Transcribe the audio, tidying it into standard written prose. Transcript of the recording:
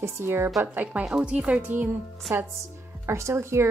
this year, but like my OT13 sets are still here.